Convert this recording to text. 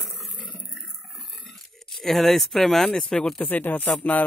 এ হলো spray man, spray করতেছে। এটা হচ্ছে আপনার।